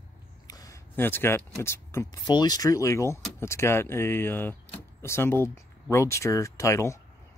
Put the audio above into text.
It's fully street legal. It's got a assembled Roadster title.